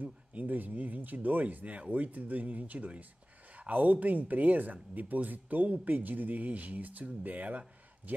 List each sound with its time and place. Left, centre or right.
0.0 s speech: right